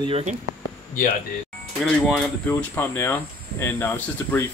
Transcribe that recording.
You reckon? Yeah, I did. We're going to be wiring up the bilge pump now, and it's just a brief